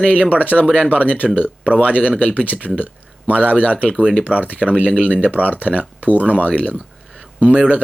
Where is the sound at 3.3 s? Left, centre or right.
Right.